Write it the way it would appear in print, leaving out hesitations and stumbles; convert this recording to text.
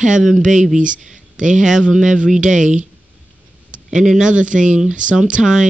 Having babies. They have them every day. And another thing, sometimes.